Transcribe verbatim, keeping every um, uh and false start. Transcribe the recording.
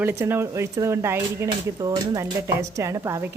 വെളിച്ചെണ്ണ ഒഴിച്ചത് കൊണ്ടായിരിക്കണം എനിക്ക് തോന്നുന്നു, നല്ല ടേസ്റ്റാണ് പാവയ്ക്ക.